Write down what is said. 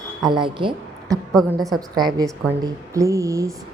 అలాగే తప్పకుండా సబ్స్క్రైబ్ చేసుకోండి ప్లీజ్.